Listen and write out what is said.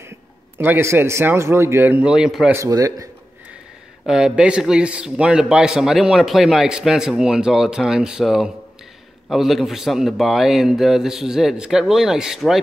Like I said, it sounds really good. I'm really impressed with it. Basically, just wanted to buy some. I didn't want to play my expensive ones all the time, so I was looking for something to buy, and this was it. It's got really nice stripe.